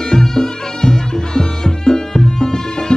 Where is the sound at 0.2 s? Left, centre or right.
Centre.